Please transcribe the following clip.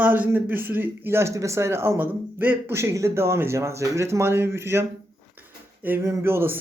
Haricinde bir sürü ilaçlı vesaire almadım ve bu şekilde devam edeceğim arkadaşlar. Üretimhanemi büyüteceğim. Evimin bir odası.